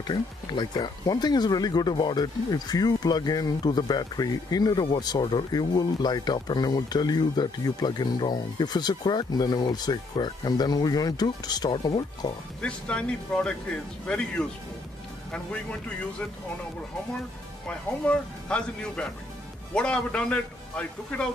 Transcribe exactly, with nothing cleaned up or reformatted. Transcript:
In like that. One thing is really good about it, if you plug in to the battery in a reverse order, it will light up and it will tell you that you plug in wrong. If it's a crack, then it will say crack, and then we're going to start our car. This tiny product is very useful, and we're going to use it on our Hummer. My Hummer has a new battery. What I've done it, I took it out.